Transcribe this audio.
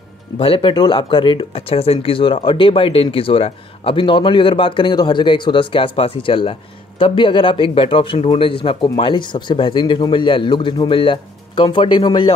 भले पेट्रोल आपका रेट अच्छा खासा इंक्रीज हो रहा है और day by day increase हो रहा है। अभी नॉर्मली अगर बात करेंगे तो हर जगह 110 के आसपास ही चल रहा है। तब भी अगर आप एक बेटर ऑप्शन ढूंढ रहे हैं जिसमें आपको माइलेज सबसे बेहतरीन देखने को मिल जाए, लुक देखने को मिल जाए, कंफर्ट देखने को मिल जाए।